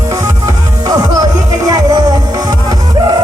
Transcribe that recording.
โอ้โหยิ่งกันใหญ่เลย